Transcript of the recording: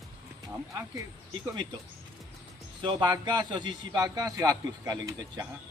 Ha, ikut mitok. So pagar, so sisi pagar 100 kalau kita cah lah.